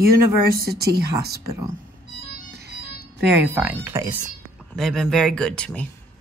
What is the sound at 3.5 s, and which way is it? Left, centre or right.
Speech, centre.